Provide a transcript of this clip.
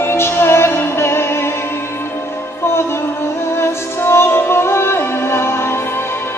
Each and day for the rest of my life.